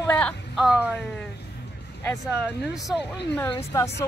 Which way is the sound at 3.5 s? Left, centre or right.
Centre.